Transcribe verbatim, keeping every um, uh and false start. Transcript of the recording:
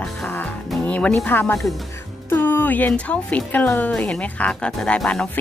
ค่ะนี่วันนี้พามาถึงตู้เย็นช่องฟิตกันเลยเห็นไหมคะ ก็จะได้บานอฟ